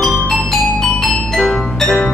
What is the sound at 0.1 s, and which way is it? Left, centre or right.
Music, centre.